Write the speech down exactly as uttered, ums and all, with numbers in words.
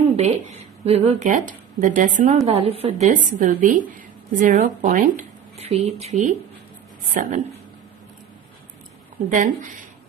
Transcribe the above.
Way we will get the decimal value for this will be zero point three three seven. Then